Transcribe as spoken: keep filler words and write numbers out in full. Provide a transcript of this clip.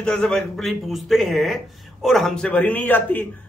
तरह से पूछते हैं और हमसे भरी नहीं जाती।